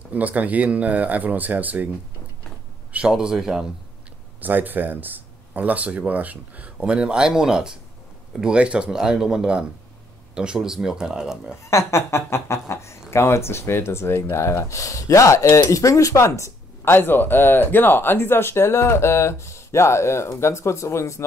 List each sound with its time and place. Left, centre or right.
0.1 s speech: right
3.1 s speech: centre
4.4 s speech: right; by 11.5 s centre
11.6 s speech: left